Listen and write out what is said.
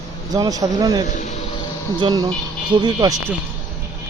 জনসাধারণের জন্য খুবই কষ্ট।